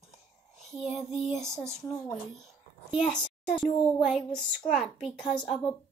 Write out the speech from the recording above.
Here, the SS Norway. The SS Norway was scrapped because of a